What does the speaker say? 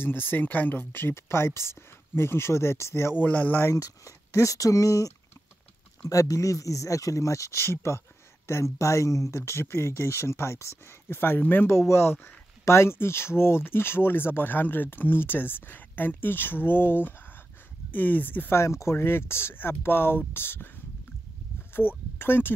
The same kind of drip pipes, making sure that they are all aligned. This to me, I believe, is actually much cheaper than buying the drip irrigation pipes. If I remember well, buying each roll is about 100 meters, and each roll is, if I am correct, about 20.